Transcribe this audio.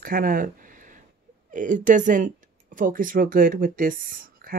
Kind of, it doesn't focus real good with this kind